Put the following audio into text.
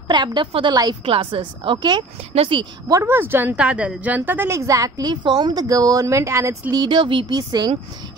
Prepped up for the live classes. Okay, now see, what was Janata Dal? Janata Dal exactly formed the government and its leader VP Singh.